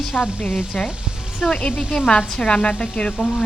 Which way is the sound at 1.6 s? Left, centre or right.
Left.